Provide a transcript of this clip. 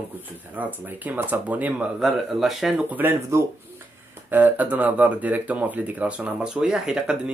Donc ur tettut ara ad tlaykim, ad tabonnim ɣer la chaîne. Uqbel ad nebdu, ad nehḍer directement ɣef les déclarations n Ɛmer Swayeḥ, ilaq ad.